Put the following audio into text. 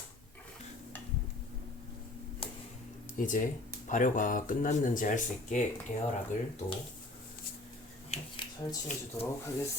이제 발효가 끝났는지 알 수 있게 에어락을 또 설치해 주도록 하겠습니다.